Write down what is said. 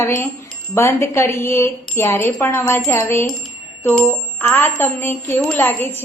આવે, બંધ કરીએ ત્યારે પણ અવાજ આવે. તો આ તમને કેવું લાગે છે?